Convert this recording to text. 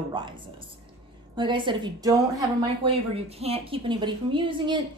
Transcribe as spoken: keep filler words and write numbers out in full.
Rises. Like I said, if you don't have a microwave or you can't keep anybody from using it,